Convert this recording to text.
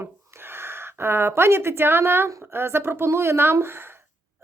Пані Тетяна запропонує нам.